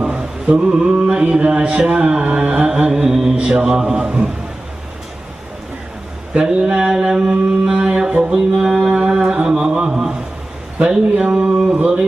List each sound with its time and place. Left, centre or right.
0.6 s mantra: centre
3.1 s mantra: centre
6.3 s mantra: centre
8.3 s music: centre
9.3 s mantra: centre
10.8 s a man's voice: right